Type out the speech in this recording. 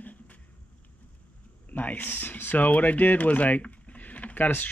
Nice. So what I did was I got a